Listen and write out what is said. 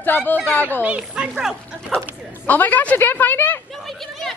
Double goggles. Mine broke. Oh my gosh, did Dan find it? No, I give it back.